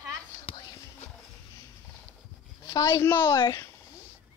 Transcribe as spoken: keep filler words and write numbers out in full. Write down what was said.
Five more.